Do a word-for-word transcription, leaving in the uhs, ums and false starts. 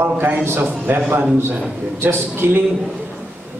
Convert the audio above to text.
All kinds of weapons and just killing.